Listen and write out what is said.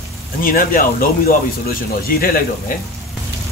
အညင်နှမ်းပြအောင်လုံးပြီးသွားပြီဆိုလို့ရှိရင်တော့ရေထည့်လိုက်တော့မယ်။